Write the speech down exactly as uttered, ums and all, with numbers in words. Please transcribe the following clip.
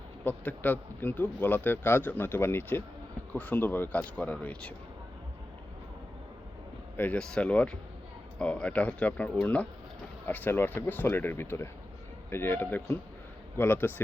প্রত্যেকটা কিন্তু গলাতে কাজ নয়তো বা নিচে খুব সুন্দরভাবে কাজ করা রয়েছে। এই যে সালোয়ার, ও এটা হচ্ছে আপনার ওড়না, আর সালোয়ার থাকবে সলিডের ভিতরে। এই যে এটা দেখুন, গলাতে।